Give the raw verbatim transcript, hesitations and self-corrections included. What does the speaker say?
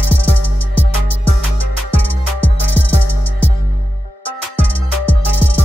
(no speech)